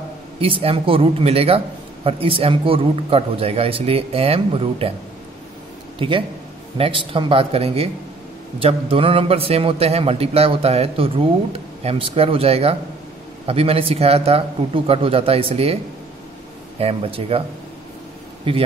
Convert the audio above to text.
इस m को root मिलेगा और इस m को रूट कट हो जाएगा, इसलिए m root m, ठीक है। नेक्स्ट हम बात करेंगे, जब दोनों नंबर सेम होते हैं मल्टीप्लाई होता है तो root M square हो जाएगा। अभी मैंने सिखाया था 2 2 कट हो जाता है, इसलिए m बचेगा। फिर।